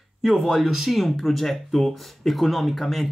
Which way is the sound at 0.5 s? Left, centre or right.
Centre.